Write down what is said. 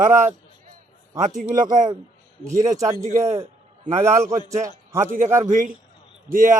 তারা হাতিগুলোকে ঘিরে চারদিকে নাজাল করছে, হাতি দেখার ভিড় দিয়ে।